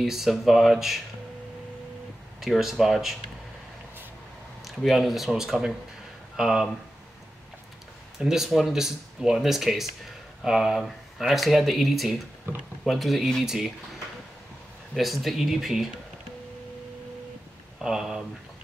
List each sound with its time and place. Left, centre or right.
0.0 s speech: centre
2.4 s speech: centre
4.6 s speech: centre
8.2 s speech: centre
15.0 s speech: centre
17.8 s speech: centre